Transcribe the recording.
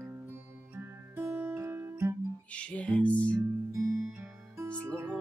Исчез, словно.